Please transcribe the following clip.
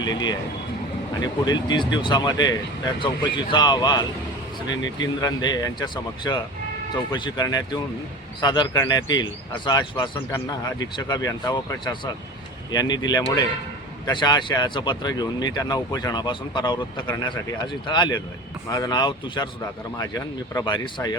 केलेली आहे आणि पुढील 30 दिवसामध्ये त्या चौकशीचा अहवाल श्री नितीन रंधे यांच्या समक्ष चौकशी करण्यात येऊन सादर करण्यात येईल, असं आश्वासन त्यांना अधीक्षक अभियंता व प्रशासक यांनी दिल्यामुळे तशा आशयाचं पत्र घेऊन मी त्यांना उपोषणापासून परावृत्त करण्यासाठी आज इथं आलेलो आहे. माझं नाव तुषार सुधाकर महाजन, मी प्रभारी सहाय्यक.